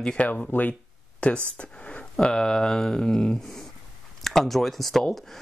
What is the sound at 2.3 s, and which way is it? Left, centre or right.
Speech, centre.